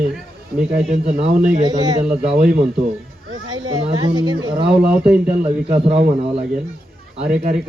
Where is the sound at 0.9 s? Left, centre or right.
Right.